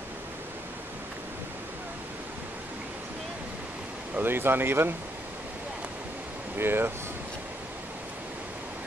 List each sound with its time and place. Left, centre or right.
4.1 s speech: right
6.5 s speech: right